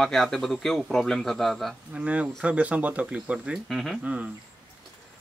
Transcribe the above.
કે આ તે બધું કેવું પ્રોબ્લેમ થતા હતા? અને ઉઠવા બેસવામાં બહુ તકલીફ પડતી. હમ હમ.